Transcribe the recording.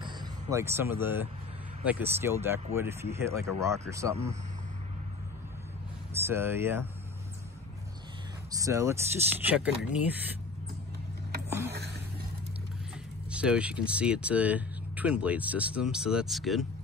Like some of the, like the steel deck would if you hit like a rock or something. So yeah. So let's just check underneath. So as you can see, it's a twin blade system, so that's good.